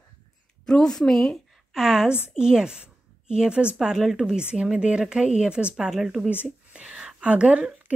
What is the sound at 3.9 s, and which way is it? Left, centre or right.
Speech, centre.